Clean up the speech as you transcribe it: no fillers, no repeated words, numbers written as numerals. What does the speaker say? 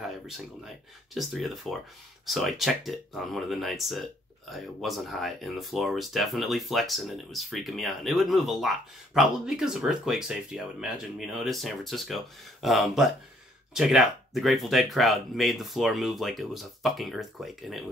High every single night, just 3 of the 4. So I checked it on one of the nights that I wasn't high, and the floor was definitely flexing, and it was freaking me out. And it would move a lot, probably because of earthquake safety, I would imagine. You know, it is San Francisco. But check it out. The Grateful Dead crowd made the floor move like it was a fucking earthquake, and it